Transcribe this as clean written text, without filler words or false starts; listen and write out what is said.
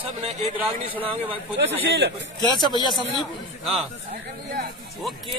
सबने एक रागनी सुनाओगे भाई। सुशील कैसे भैया संदीप? हाँ ओके।